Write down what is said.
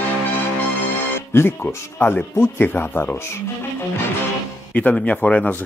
Λύκος, Αλεπού και Γάδαρος. Ήταν μια φορά ένας